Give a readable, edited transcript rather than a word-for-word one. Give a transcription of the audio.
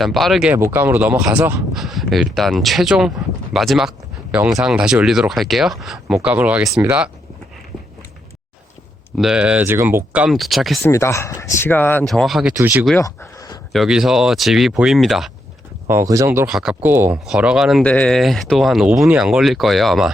일단 빠르게 목감으로 넘어가서 일단 최종 마지막 영상 다시 올리도록 할게요. 목감으로 가겠습니다. 네, 지금 목감 도착했습니다. 시간 정확하게 2시고요. 여기서 집이 보입니다. 그 정도로 가깝고 걸어가는데 또 한 5분이 안 걸릴 거예요, 아마.